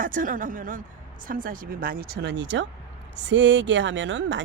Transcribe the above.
4,000원 하면은 3, 40이 12,000원이죠. 3개 하면은.